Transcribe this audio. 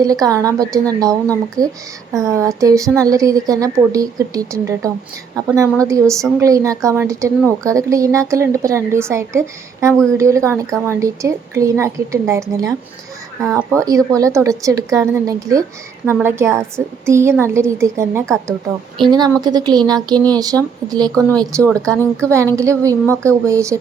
ഇതിൽ കാണാൻ പറ്റുന്നുണ്ടാവും, നമുക്ക് അത്യാവശ്യം നല്ല രീതിക്ക് തന്നെ പൊടി കിട്ടിയിട്ടുണ്ട് കേട്ടോ. അപ്പോൾ നമ്മൾ ദിവസം ക്ലീൻ ആക്കാൻ വേണ്ടിയിട്ട് തന്നെ നോക്കുക. അത് ക്ലീൻ ആക്കലുണ്ട്. ഇപ്പോൾ 2 ദിവസമായിട്ട് ഞാൻ വീഡിയോയിൽ കാണിക്കാൻ വേണ്ടിയിട്ട് ക്ലീൻ ആക്കിയിട്ടുണ്ടായിരുന്നില്ല. അപ്പോൾ ഇതുപോലെ തുടച്ചെടുക്കുകയാണെന്നുണ്ടെങ്കിൽ നമ്മുടെ ഗ്യാസ് തീ നല്ല രീതിയിൽ തന്നെ കത്തും കേട്ടോ. ഇനി നമുക്കിത് ക്ലീൻ ആക്കിയതിന് ശേഷം ഇതിലേക്കൊന്ന് വെച്ച് കൊടുക്കാം. നിങ്ങൾക്ക് വേണമെങ്കിൽ വിമ്മൊക്കെ ഉപയോഗിച്ചിട്ട്.